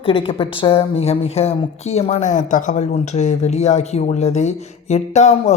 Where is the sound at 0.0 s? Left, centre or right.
Left.